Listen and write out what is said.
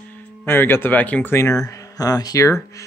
All right, we got the vacuum cleaner here.